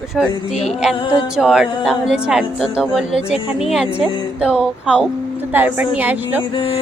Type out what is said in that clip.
সর্দি এত জ্বর, তাহলে ছাড়তো। তো বললো যে এখানেই আছে, তো খাও। তো তারপর নিয়ে আসলো।